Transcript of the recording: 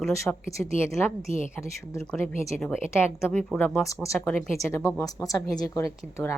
সব কিছু দিয়ে দিলাম, দিয়ে এখানে সুন্দর করে ভেজে নেবো। এটা একদমই পুরো মচমচা করে ভেজে নেবো। মচমচা ভেজে করে কিন্তু।